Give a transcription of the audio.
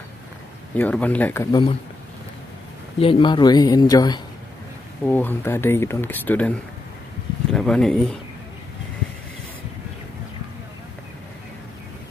Ïoh ban leh katba mon. Ïaid marwei enjoy. Oh, hangta dei ki don ki student. La ban ïohi.